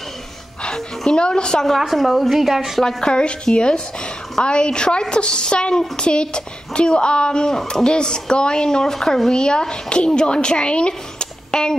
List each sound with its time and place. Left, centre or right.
0.6 s a woman's voice: left
1.8 s speech: centre
3.0 s a woman's voice: left
8.6 s speech: centre
9.3 s a woman's voice: left